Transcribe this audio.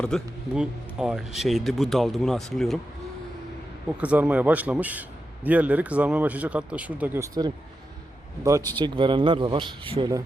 Bu şeydi, bu daldı, bunu hatırlıyorum. O kızarmaya başlamış. Diğerleri kızarmaya başlayacak. Hatta şurada göstereyim. Daha çiçek verenler de var. Şöyle.